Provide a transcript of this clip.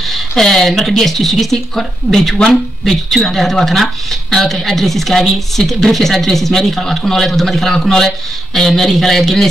Marka DS-260 page 1, page 2 aan hadda waa kana. Okay, addresseskaagii, previous addresses, meelihii kale aad ku nooleed, wadamadii kale aad ku nooleed, meelihii kale ayaad gelinaysaa.